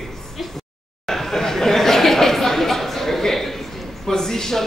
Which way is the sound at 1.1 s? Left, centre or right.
Centre.